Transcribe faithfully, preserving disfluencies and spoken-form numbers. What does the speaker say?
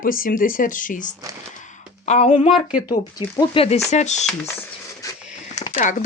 По сімдесят шість, а у Маркетопті по п'ятдесят шість. Так.